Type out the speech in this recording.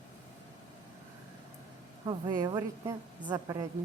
Виворітня за передню.